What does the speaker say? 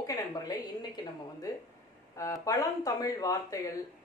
Okay நண்பர்களே, இன்னைக்கு நம்ம வந்து பழந்தமிழ் வார்த்தைகள்.